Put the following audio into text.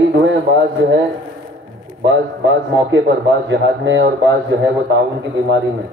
हुए हैं, बाज़ जो है बाज़ मौके पर, बाज़ जिहाद में और बाज़ जो है वो ताउन की बीमारी में।